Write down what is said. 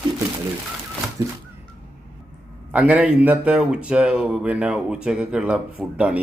അങ്ങനെ ഇന്നത്തെ ഉച്ചക്കൊക്കെയുള്ള ഫുഡാണ്.